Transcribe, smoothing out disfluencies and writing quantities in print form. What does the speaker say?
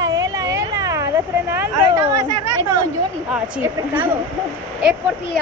Ela, ela, anda estrenando. Ahorita vamos a hacer reto. Es de Don Johnny. Ah, sí. Es prestado. Es por si.